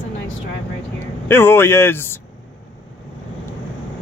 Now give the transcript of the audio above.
It's a nice drive right here. It really is.